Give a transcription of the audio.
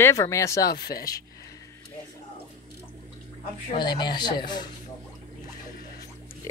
Or massive fish? Massive. I'm sure. Are they massive?